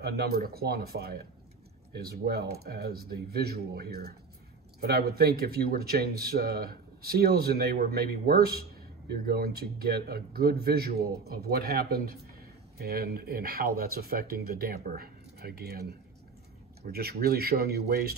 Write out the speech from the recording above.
A number to quantify it as well as the visual here. But I would think if you were to change seals and they were maybe worse, you're going to get a good visual of what happened and how that's affecting the damper. Again, we're just really showing you ways.